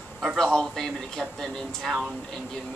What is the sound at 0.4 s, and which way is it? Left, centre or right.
Speech, centre.